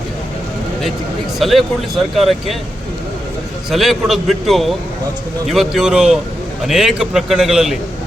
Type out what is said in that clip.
ನೈತಿಕ ಸಲಹೆ ಕೊಡಲಿ ಸರ್ಕಾರಕ್ಕೆ. ಸಲಹೆ ಕೊಡೋದು ಬಿಟ್ಟು ಇವತ್ತು ಇವರು ಅನೇಕ ಪ್ರಕರಣಗಳಲ್ಲಿ.